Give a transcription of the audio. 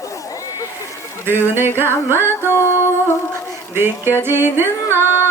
눈을 감아도 느껴지는 너.